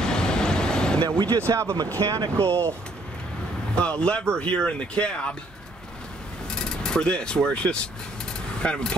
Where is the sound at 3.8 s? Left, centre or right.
Centre.